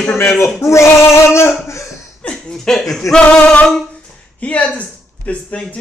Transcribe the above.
Superman will wrong. Wrong. He had this thing too.